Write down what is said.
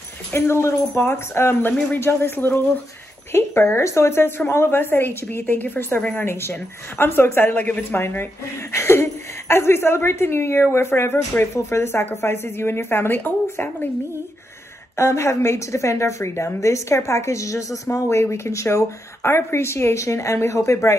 In the little box, let me read y'all this little paper. So it says, from all of us at HEB, thank you for serving our nation. I'm so excited, like if it's mine, right? As we celebrate the new year, we're forever grateful for the sacrifices you and your family, oh, family me, have made to defend our freedom. This care package is just a small way we can show our appreciation, and we hope it brightens